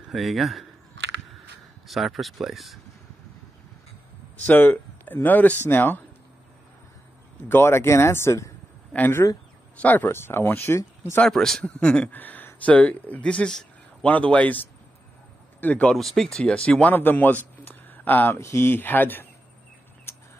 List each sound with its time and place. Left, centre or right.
0.1 s speech: centre
1.9 s speech: centre
4.5 s speech: left
7.4 s speech: left
9.8 s speech: centre
10.0 s speech: left
11.2 s speech: centre
16.0 s speech: centre; by 18.4 s left
18.4 s speech: left